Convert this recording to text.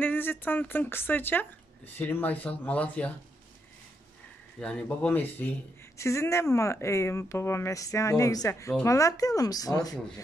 Kendinizi tanıtın kısaca. Selim Baysal, Malatya. Yani baba mesleği. Sizin de mi baba mesleği? Ha, ne güzel. Doğru. Malatyalı mısınız? Malatyalı.